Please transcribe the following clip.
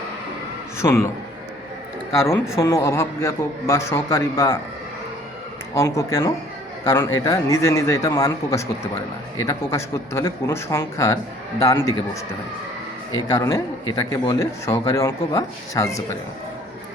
শূন্য। কারণ শূন্য অভাব জ্ঞাপক বা সহকারী বা অঙ্ক কেন? কারণ এটা নিজে নিজে এটা মান প্রকাশ করতে পারে না। এটা প্রকাশ করতে হলে কোনো সংখ্যার ডান দিকে বসতে হয়। এই কারণে এটাকে বলে সহকারী অঙ্ক বা সাহায্যকারী অঙ্ক।